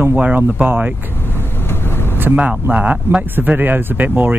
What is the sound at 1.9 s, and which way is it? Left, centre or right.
Vehicle, left.